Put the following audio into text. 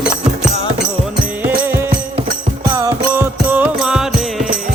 সাধনে পাবো তোমারে।